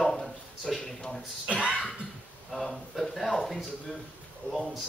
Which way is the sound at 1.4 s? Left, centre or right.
Right.